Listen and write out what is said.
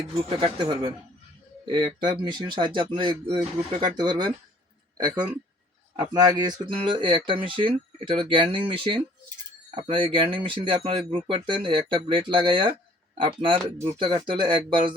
গ্রুপটা কাটতে পারবেন। এই একটা মেশিনের সাহায্যে আপনার এই গ্রুপটা কাটতে পারবেন। এখন আপনার আগে ইউজ করতেন হলো এই একটা মেশিন, এটা হলো গ্রাইন্ডিং মেশিন। আপনার এই গ্রাইন্ডিং মেশিন দিয়ে আপনার এই গ্রুপ কাটতেন, এই একটা ব্লেড লাগাইয়া আপনার গ্রুপটা কাটতে হলে একবার।